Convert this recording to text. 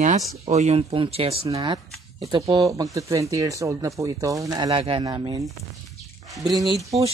O yung pong chestnut. Ito po, magto 20 years old na po ito, na alaga namin. Brinade po.